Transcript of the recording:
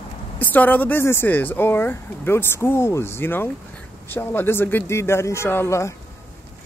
Start other businesses or build schools, you know? Inshallah, this is a good deed that inshallah.